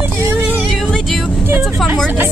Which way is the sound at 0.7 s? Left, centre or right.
Centre.